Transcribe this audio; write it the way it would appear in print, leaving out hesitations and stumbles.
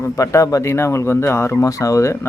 பட்டா பார்த்தீங்கன்னா உங்களுக்கு வந்து 6 மாதம் ஆகுது.